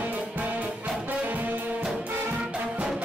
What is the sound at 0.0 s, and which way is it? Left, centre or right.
Music, right.